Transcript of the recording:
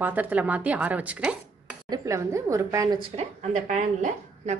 பாத்திரத்தில் மாற்றி ஆற வச்சுக்கிறேன். அடுப்பில் வந்து ஒரு பேன் வச்சுக்கிறேன். அந்த பேனில் நான்